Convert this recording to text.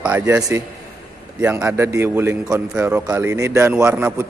Apa aja sih yang ada di Wuling Confero kali ini, dan warna putih.